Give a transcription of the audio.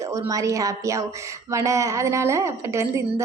ஒரு மாதிரி ஹாப்பியாக அதனால் பட் வந்து இந்த.